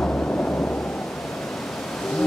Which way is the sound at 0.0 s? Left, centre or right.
Centre.